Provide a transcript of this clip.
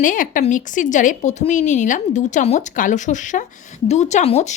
একটা মিক্সির জারে প্রথমেই নিয়ে নিলাম 2 চামচ কালো সর্ষা, 2 চামচ।